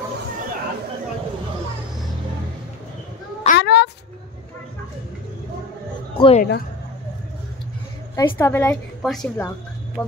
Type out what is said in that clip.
आरोप गएन। गाइस, तपाईँलाई पछि भ्लग।